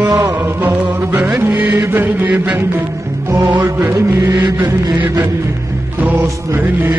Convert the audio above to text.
Ağlar beni, beni, beni, oy beni, beni, beni, dost beni.